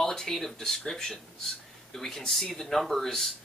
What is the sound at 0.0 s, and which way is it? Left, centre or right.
Speech, centre.